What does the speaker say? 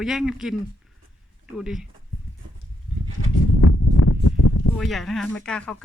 แย่งกันกิน ดูดิ ตัวใหญ่นะคะ ไม่กล้าเข้าใกล้